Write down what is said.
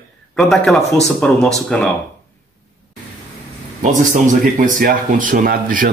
para dar aquela força para o nosso canal. Nós estamos aqui com esse ar-condicionado de